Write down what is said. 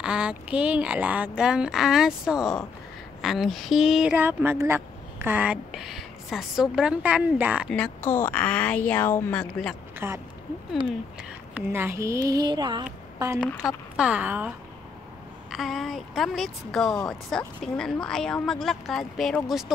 Aking alagang aso. Ang hirap maglakad. Sa sobrang tanda, nako, ayaw maglakad. Nahihirapan ka pa. Ay, come, let's go. So, tingnan mo, ayaw maglakad, pero gusto.